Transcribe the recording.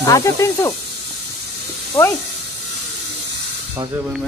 आजा प्रिंसू। ओए।